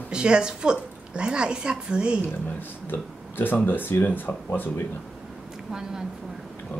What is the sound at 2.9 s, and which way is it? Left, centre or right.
Speech, left.